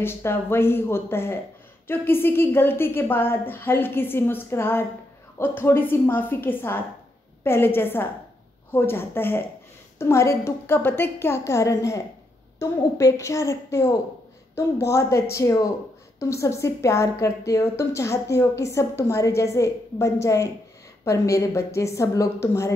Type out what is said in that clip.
रिश्ता वही होता है जो किसी की गलती के बाद हल्की सी मुस्कुराहट और थोड़ी सी माफ़ी के साथ पहले जैसा हो जाता है। तुम्हारे दुख का पता है क्या कारण है? तुम उपेक्षा रखते हो, तुम बहुत अच्छे हो, तुम सबसे प्यार करते हो, तुम चाहते हो कि सब तुम्हारे जैसे बन जाएं, पर मेरे बच्चे सब लोग तुम्हारे।